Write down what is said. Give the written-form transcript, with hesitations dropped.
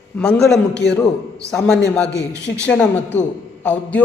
ಮಂಗಳಮುಖಿಯರು ಸಾಮಾನ್ಯವಾಗಿ ಶಿಕ್ಷಣ ಮತ್ತು.